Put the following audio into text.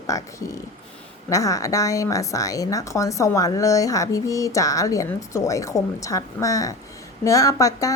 ตาคี นะคะ ได้มาใส่นครสวรรค์เลยค่ะ พี่ๆจ๋าเหรียญสวยคมชัดมาก เนื้ออัปปาก้า